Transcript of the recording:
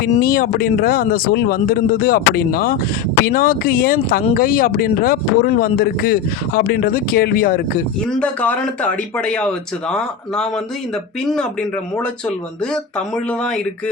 பின்னி அப்படின்ற அந்த சொல் வந்திருந்தது அப்படின்னா பினாக்கு ஏன் தங்கை அப்படின்ற பொருள் வந்திருக்கு அப்படின்றது கேள்வியாக இருக்குது. இந்த காரணத்தை அடிப்படையாக வச்சு தான் நான் வந்து இந்த பின் அப்படின்ற மூலச்சொல் வந்து தமிழில் தான் இருக்குது.